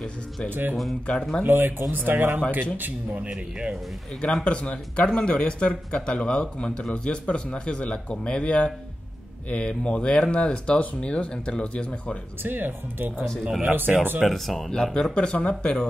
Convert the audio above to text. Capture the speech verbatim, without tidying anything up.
Que es este, el Sí. Kun Cartman. Lo de El Constagram, qué mapache. Chingonería, güey. El gran personaje. Cartman debería estar catalogado como entre los diez personajes de la comedia eh, moderna de Estados Unidos, entre los diez mejores, güey. Sí, junto con Ah, sí. Homero La peor Simpson. persona. La peor persona, pero